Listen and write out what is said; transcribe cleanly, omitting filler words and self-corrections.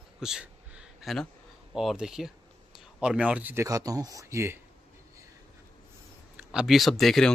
कुछ है ना। और देखिए, और मैं और चीज़ दिखाता हूँ, ये अब ये सब देख रहे होंगे।